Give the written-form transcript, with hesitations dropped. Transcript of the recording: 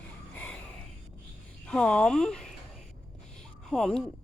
หอม หอม